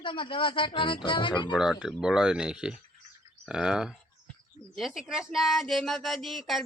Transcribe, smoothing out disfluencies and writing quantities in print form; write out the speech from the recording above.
તમારે દવા છાંટવાના જ જવાની. થડબડાટી બોલાવી નાખી. હા. જય શ્રી કૃષ્ણ, જય માતાજી. કાલ.